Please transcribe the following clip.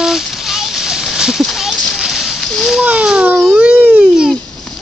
Wowee!